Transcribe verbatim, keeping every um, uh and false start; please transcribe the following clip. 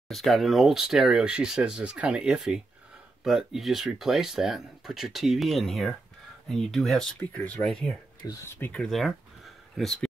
It's got an old stereo. She says it's kinda iffy, but you just replace that, put your T V in here, and you do have speakers right here. There's a speaker there and a speaker.